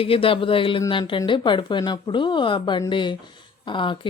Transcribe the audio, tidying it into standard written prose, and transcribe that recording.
దెబ్బ తగిలిందంటండి పడిపోయినప్పుడు ఆ బండి.